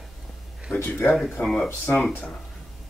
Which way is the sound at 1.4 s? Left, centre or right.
Centre.